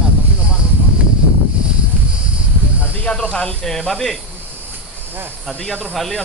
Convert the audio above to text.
Αντί για τροχαλία, Μπαμπή, αντί για τροχαλία.